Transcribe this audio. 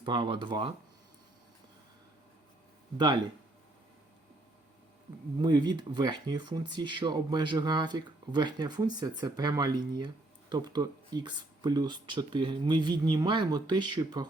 Справа 2. Далі ми від верхньої функції, що обмежує графік. Верхня функція — це пряма лінія, тобто х плюс 4. Ми віднімаємо те, що